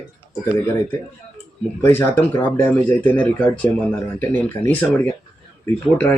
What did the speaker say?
ఒక దగ్గర అయితే 30% క్రాప్ డ్యామేజ్ అయితేనే రికార్డ్ చేయమన్నారు. అంటే నేను కనీసం అడిగా రిపోర్ట్.